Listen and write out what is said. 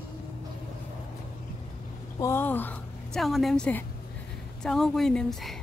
와, 장어 냄새, 장어구이 냄새.